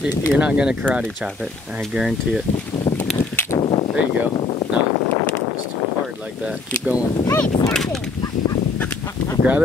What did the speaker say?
You're not going to karate chop it. I guarantee it. There you go. No, it's too hard like that. Keep going. Hey, it's snapping. Grab